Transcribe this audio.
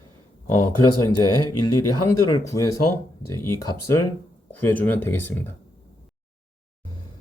그래서 이제 일일이 항들을 구해서 이제 이 값을 구해주면 되겠습니다.